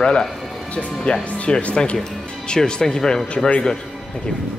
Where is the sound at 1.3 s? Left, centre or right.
Left; by 3.5 s centre.